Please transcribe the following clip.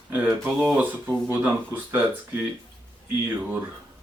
Павло Осипов, Богдан Кустецький, Ігор.